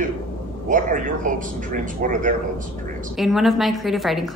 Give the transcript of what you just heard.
What are your hopes and dreams? What are their hopes and dreams? In one of my creative writing